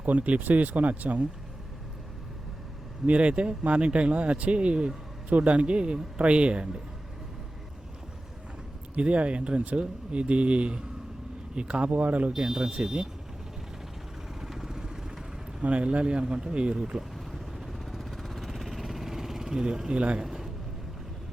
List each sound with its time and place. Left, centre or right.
0.0 s speech: right
3.1 s speech: right
5.3 s speech: right
9.0 s speech: right
11.9 s speech: right
12.3 s speech: centre
14.5 s vehicle: centre
15.6 s speech: right
17.7 s vehicle: centre
19.5 s speech: right
20.2 s a sound: centre